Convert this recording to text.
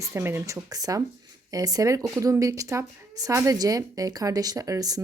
İstemedim, çok kısa. Severek okuduğum bir kitap sadece kardeşler arasında.